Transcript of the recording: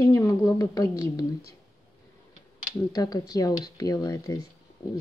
Растение могло бы погибнуть. Но так как я успела это